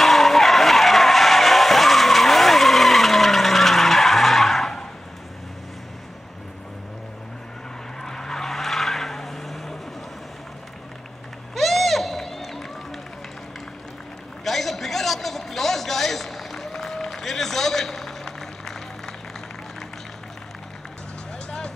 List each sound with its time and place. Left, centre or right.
0.0 s skidding: centre
8.0 s vehicle: centre
11.5 s run: centre
14.4 s a sound: centre
21.5 s music: centre